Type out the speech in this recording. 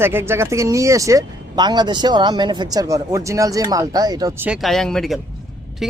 এক এক জায়গা থেকে নিয়ে এসে বাংলাদেশে ওরা ম্যানুফ্যাকচার করে। অরিজিনাল যে মালটা, এটা হচ্ছে কায়াং মেডিকেল, ঠিক।